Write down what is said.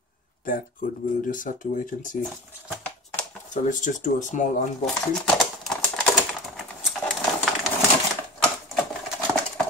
that good. We'll just have to wait and see. So let's just do a small unboxing.